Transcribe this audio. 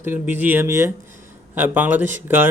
BGMEA, Bangladesh.